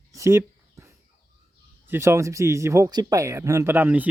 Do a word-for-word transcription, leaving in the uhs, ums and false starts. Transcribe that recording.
สิบ สิบสองสิบสี่สิบหกสิบแปดเฮือนประดำนี่